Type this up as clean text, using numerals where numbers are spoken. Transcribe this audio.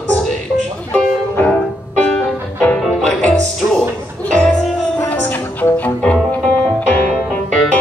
Stage. It might be the stool.